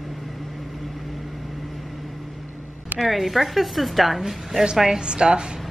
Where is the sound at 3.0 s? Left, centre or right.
Centre.